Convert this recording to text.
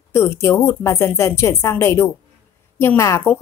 Từ thiếu hụt mà dần dần chuyển sang đầy đủ. Nhưng mà cũng.